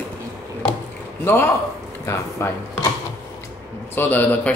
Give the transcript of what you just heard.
No! Ah, fine. So the question.